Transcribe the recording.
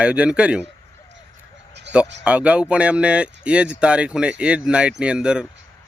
આયોજન કર્યું. તો અગાઉ પણ એમને એ જ તારીખને એ જ નાઇટની અંદર.